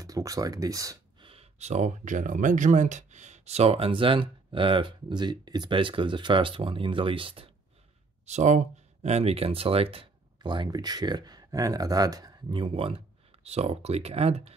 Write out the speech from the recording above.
It looks like this. So general management. So, and then it's basically the first one in the list. So, and we can select language here and add new one. So click add.